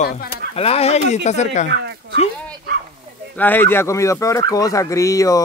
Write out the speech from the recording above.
A la Heidi está cerca. ¿Sí? La Heidi ha comido peores cosas, grillos.